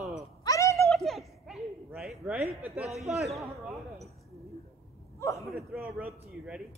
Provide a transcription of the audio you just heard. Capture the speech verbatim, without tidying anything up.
I didn't know what to expect. Right? Right? But that's fun. well, You saw Hiraki. I'm gonna throw a rope to you. Ready?